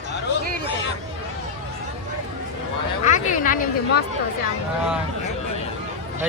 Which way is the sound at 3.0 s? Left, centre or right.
Left.